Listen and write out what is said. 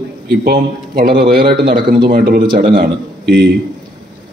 ഇപ്പം വളരെ റെയറായിട്ട് നടക്കുന്നതുമായിട്ടുള്ളൊരു ചടങ്ങാണ് ഈ.